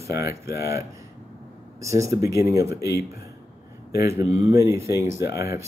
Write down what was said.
Fact that since the beginning of AAPE, there's been many things that I have